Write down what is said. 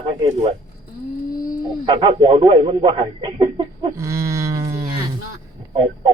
ไม่ให้รวย อืม คันเฮาสิเอารวยมันบ่ให้ ยากเนาะ